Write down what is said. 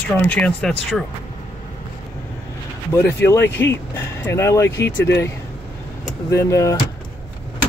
Strong chance that's true. But if you like heat, and I like heat today, then